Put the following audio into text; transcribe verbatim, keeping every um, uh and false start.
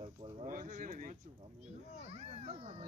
Cual va. Ese viene bien.